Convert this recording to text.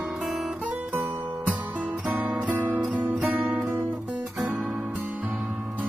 (no speech)